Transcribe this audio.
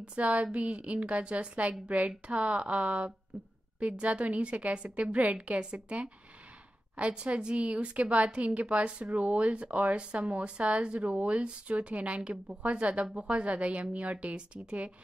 Pizza भी इनका just like bread था। पिज़्ज़ा तो नहीं से कह सकते, ब्रेड कह सकते हैं। अच्छा जी, उसके बाद थे इनके पास रोल्स और समोसाज। रोल्स जो थे ना इनके बहुत ज़्यादा यम्मी और टेस्टी थे।